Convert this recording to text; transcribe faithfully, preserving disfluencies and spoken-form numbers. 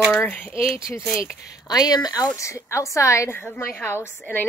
A toothache. I am out outside of my house, and I